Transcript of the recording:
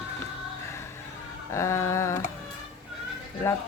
แล้ว